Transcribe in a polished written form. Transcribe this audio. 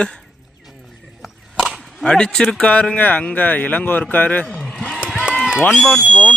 அடிச்சிருக்காருங்க. அங்கே இளங்கோ இருக்காரு. One bounce.